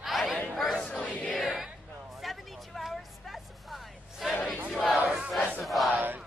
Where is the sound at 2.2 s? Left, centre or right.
Centre.